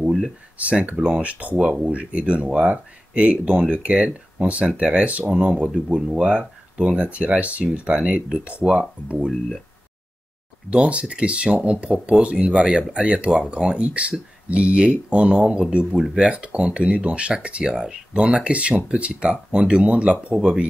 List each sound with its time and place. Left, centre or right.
0.6 s speech: right
10.7 s speech: right